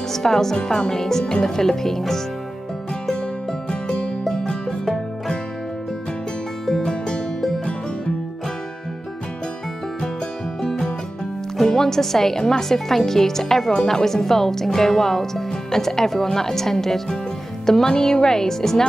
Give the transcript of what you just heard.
6,000 families in the Philippines. We want to say a massive thank you to everyone that was involved in GoWild and to everyone that attended. The money you raise is now